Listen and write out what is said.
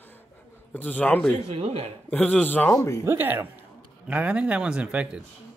It's a zombie. Seriously, look at it. It's a zombie. Look at him. I think that one's infected.